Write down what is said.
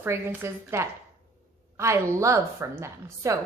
Fragrances that I love from them. So